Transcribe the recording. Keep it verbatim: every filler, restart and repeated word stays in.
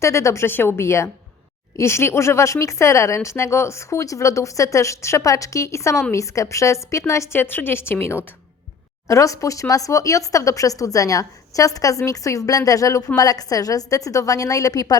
Wtedy dobrze się ubije. Jeśli używasz miksera ręcznego, schłódź w lodówce też trzepaczki i samą miskę przez piętnaście trzydzieści minut. Rozpuść masło i odstaw do przestudzenia. Ciastka zmiksuj w blenderze lub malakserze, zdecydowanie najlepiej.